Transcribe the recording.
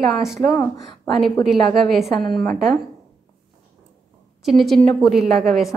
లాస్ట్లో పానీపూరి లాగా వేసాను అనమాట. చిన్న చిన్న పూరీలాగా వేసాను.